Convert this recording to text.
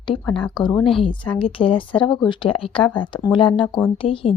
हट्टीपणा करू नये. सांगितलेल्या सर्व गोष्टी ऐकाव्यात. मुलांना कोणतेही.